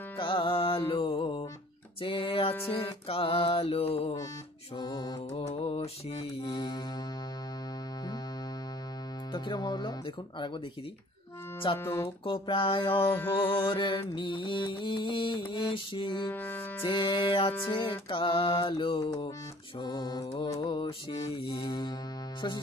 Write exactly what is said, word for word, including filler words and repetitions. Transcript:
কালো, চেয়ে আছে কালো শশী। তো কিরকম হলো দেখুন, আরেকবার দেখিয়ে দিই। চাতক প্রায় অহর নিশি, চেয়ে আছে কালো শশী। শশী।